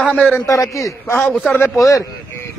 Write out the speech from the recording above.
Vas a amedrentar aquí, vas a abusar de poder.